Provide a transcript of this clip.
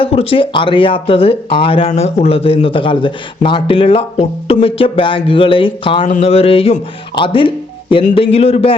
കുറിച്ച് അറിയാത്തത് ആരാണ് ഉള്ളത് ഇന്നത്തെ കാലത്ത്? നാട്ടിലുള്ള ഒട്ടുമിക്ക ബാങ്കുകളെയും കാണുന്നവരെയും അതിൽ എന്തെങ്കിലും ഒരു